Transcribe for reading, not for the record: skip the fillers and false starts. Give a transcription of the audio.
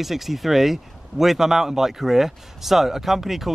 63 with my mountain bike career. So a company called